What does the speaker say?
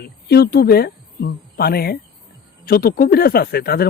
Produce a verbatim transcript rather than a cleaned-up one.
ইউটিউবে মানে যত কবিরাজ আছে তাদের।